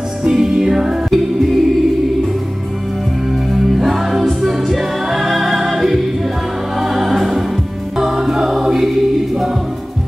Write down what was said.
Ini harus terjadi dalam.